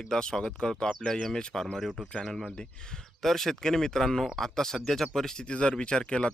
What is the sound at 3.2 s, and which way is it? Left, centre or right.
Speech, centre.